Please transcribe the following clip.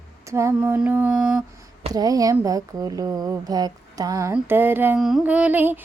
త్వమును త్రయంబకులు భక్తాంతరంగులి.